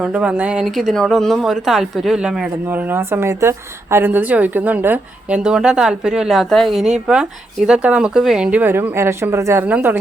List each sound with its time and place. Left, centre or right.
0.0 s a woman's voice: centre
0.6 s speech: centre
2.6 s speech: right
5.4 s a woman's voice: centre
8.4 s speech: right
9.6 s speech: right